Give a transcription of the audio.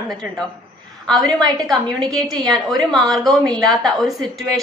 വന്നിട്ടുണ്ടോ? അവരുമായിട്ട് കമ്മ്യൂണിക്കേറ്റ് ചെയ്യാൻ ഒരു മാർഗവും ഇല്ലാത്ത ഒരു സിറ്റുവേഷൻ.